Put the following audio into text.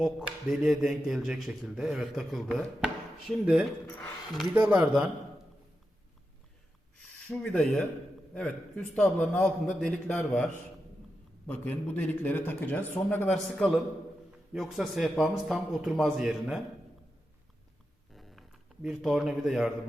Ok deliğe denk gelecek şekilde. Evet, takıldı. Şimdi vidalardan şu vidayı, evet, üst tablanın altında delikler var. Bakın bu deliklere takacağız. Sonuna kadar sıkalım. Yoksa sehpamız tam oturmaz yerine. Bir tornavida yardımı.